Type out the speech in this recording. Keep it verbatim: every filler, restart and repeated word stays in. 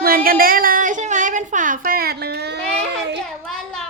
เหมือนกันเด้เลยใช่ไหมเป็นฝาแฝดเลย แม่ถ้าเกิดว่าเรา